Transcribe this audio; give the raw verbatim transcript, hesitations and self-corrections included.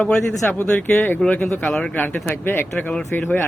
বলে দিতেছি আপনাদেরকে, এগুলো কিন্তু কালার গ্যারান্টি থাকবে, একটা কালার ফেড হয়ে।